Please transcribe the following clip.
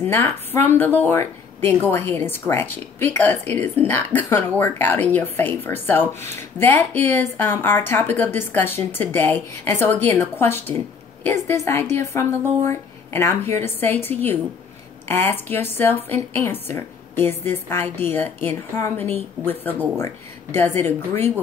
Not from the Lord, then go ahead and scratch it, because it is not going to work out in your favor. So that is our topic of discussion today. And so again, the question, is this idea from the Lord? And I'm here to say to you, ask yourself and answer, is this idea in harmony with the Lord? Does it agree with